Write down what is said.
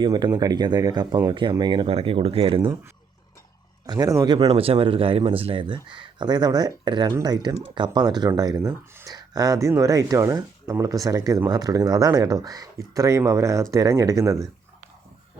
മറ്റൊന്നും കടിക്കാത്തൊക്കെ കപ്പ നോക്കി അമ്മ ഇങ്ങനെ പറക്കി കൊടുക്കുകയായിരുന്നു. അങ്ങനെ നോക്കിയപ്പോഴാണ് മച്ചാന്മാർ ഒരു കാര്യം മനസ്സിലായത്. അതായത് അവിടെ രണ്ട് ഐറ്റം കപ്പ നട്ടിട്ടുണ്ടായിരുന്നു. അതിൽ നിന്ന് ഒരു ഐറ്റമാണ് നമ്മളിപ്പോൾ സെലക്ട് ചെയ്ത് മാത്രം എടുക്കുന്നത്. അതാണ് കേട്ടോ ഇത്രയും അവർ തിരഞ്ഞെടുക്കുന്നത്.